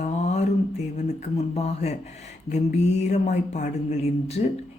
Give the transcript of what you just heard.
எல்லாரும் தேவனுக்கு முன்பாக கம்பீரமாய் பாடுங்கள் என்று.